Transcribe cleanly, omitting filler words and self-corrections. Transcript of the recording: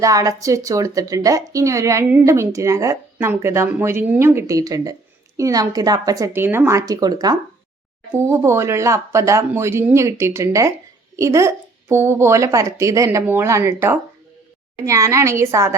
ഇത് അടച്ചു വെച്ച് കൊടുത്തിട്ടുണ്ട്. ഇനി ഒരു 2 മിനിറ്റിനകം നമുക്കിത് മൊരിഞ്ഞും കിട്ടിയിട്ടുണ്ട്. ഇനി നമുക്കിത് അപ്പച്ചട്ടിയിൽ നിന്ന് മാറ്റി കൊടുക്കാം. പൂവ് പോലുള്ള അപ്പത മൊരിഞ്ഞ് കിട്ടിയിട്ടുണ്ട്. ഇത് പൂവ് പോലെ പരത്തിയത് എന്റെ മോളാണ് കേട്ടോ. ഞാനാണെങ്കിൽ സാധാരണ.